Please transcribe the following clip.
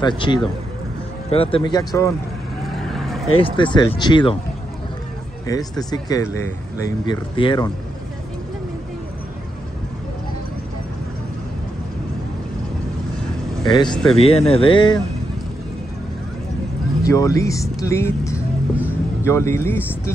Está chido. Espérate, mi Jackson. Este es el chido. Este sí que le invirtieron. Este viene de Yoliztli.